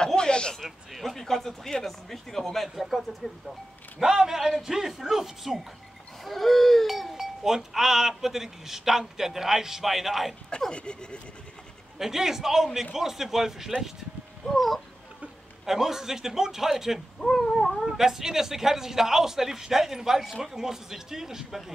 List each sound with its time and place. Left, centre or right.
0.0 s a sound: centre
0.6 s a sound: centre
1.1 s speech: centre
2.7 s speech: centre
4.0 s speech: centre
6.2 s speech: centre
10.7 s speech: left
12.0 s speech: centre
14.4 s speech: centre
15.6 s speech: centre
17.2 s cat: centre
17.8 s speech: centre